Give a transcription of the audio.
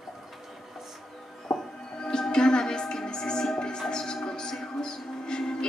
Y cada vez que necesites de sus consejos,